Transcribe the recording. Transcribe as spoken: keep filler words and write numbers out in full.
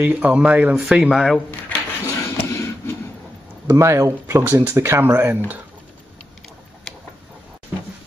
Are male and female. The male plugs into the camera end.